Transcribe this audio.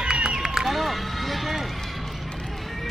Claro, súbete.